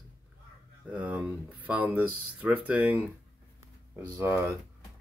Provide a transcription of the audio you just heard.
Found this thrifting. It was